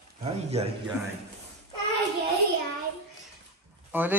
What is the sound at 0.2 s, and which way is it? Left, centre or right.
Speech, centre.